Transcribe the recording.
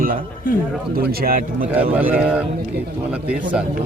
208 मतं वगैरे. मी तुम्हाला तेच सांगतो.